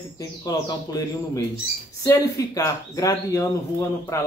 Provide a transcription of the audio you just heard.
Tem que colocar um puleirinho no meio. Se ele ficar gradeando, voando para